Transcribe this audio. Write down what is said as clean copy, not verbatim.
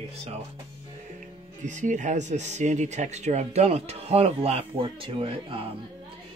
So you see it has this sandy texture. I've done a ton of lap work to it.